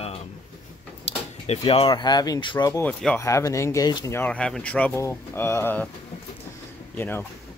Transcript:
If y'all are having trouble, if y'all haven't engaged and y'all are having trouble, you know,